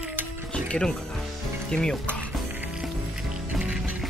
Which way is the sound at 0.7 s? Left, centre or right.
Centre.